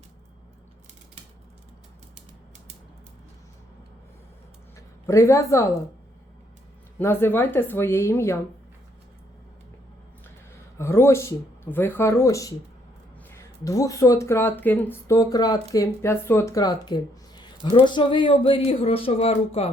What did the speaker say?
Прив'язала. Називайте своє ім'я. Гроші, ви хороші. 200 кратки, 100 кратки, 500 кратки. Грошовий оберіг, грошова рука.